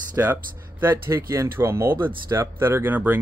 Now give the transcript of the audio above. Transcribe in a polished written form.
Steps that take you into a molded step that are going to bring